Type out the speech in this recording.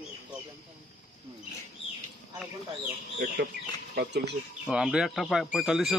1টা 45-এ। ও, আমরা 1টা 45-এ।